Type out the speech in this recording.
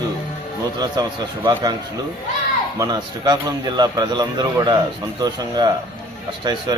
నూతన సంవత్సర శుభాకాంక్షలు. మన శ్రీకాకుళం జిల్లా ప్రజలందరూ కూడా సంతోషంగా అష్టైశ్వర్య.